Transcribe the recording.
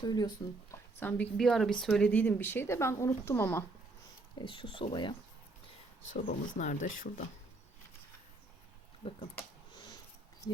Söylüyorsun. Sen bir ara bir söylediydin bir şey de ben unuttum ama. Şu sobaya. Sobamız nerede? Şurada. Bakın.